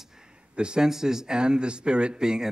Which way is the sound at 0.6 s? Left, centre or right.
Right.